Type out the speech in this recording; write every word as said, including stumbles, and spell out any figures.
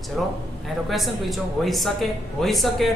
ચલો, અહીંયા તો ક્વેશ્ચન પૂછ્યો, હોઈ શકે. હોઈ શકે.